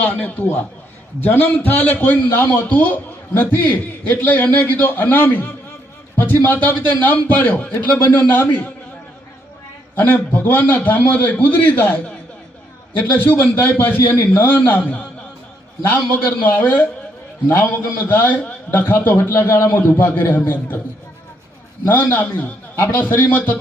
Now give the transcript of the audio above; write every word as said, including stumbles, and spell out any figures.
અને તું આ. જન્મ થાય એટલે કોઈનું નામ હોતું નથી, એટલે એને કીધો અનામી. પછી માતા પિતાએ નામ પાડ્યો એટલે બન્યો નામી. અને ભગવાનના ધામમાં તો ગુજરી જાય એટલે શું બનતાય પાછી એની ન નામી. નામ વગરનો આવે, નામ વગરનો જાય. ડખા તો વટલા ગાળામાં જ ઊભા કરે અમે એમ તમે ન નામી. આપણા શરીરમાં.